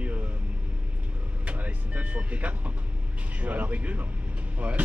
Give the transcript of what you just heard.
À la SNCF sur le T4. Je suis à la régule. Ouais.